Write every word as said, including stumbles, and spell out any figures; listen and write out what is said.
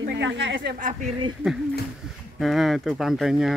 P K K S M A Piri. Nah, itu pantainya.